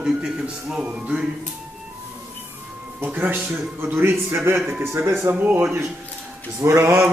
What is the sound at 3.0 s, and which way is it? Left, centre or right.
Speech, right.